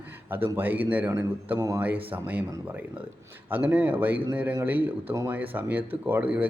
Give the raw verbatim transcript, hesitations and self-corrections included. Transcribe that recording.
അതും വൈകുന്നേരമാണ് ഉത്തമമായ സമയമെന്ന് പറയുന്നത്. അങ്ങനെ വൈകുന്നേരങ്ങളിൽ ഉത്തമമായ സമയത്ത് കോടതിയുടെ.